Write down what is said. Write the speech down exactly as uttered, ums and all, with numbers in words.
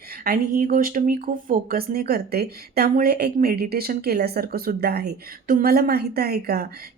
आणि ही गोष्ट मी खूप फोकसने करते, त्यामुळे एक मेडिटेशन केल्यासारखं सुद्धा आहे. तुम्हाला माहीत आहे का?